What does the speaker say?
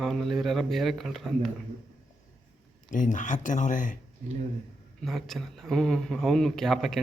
ಅವನಲ್ಲಿ ಇವರೆಲ್ಲ ಬೇರೆ ಕಳ್ರ ಅಂತ. ಏ, ನಾಲ್ಕು ಜನ ಅವ್ರೆ. ನಾಲ್ಕು ಜನ ಅಲ್ಲ. ಹ್ಞೂ, ಅವನು ಕ್ಯಾಪ್ ಹಾಕ್ಯಂಡು.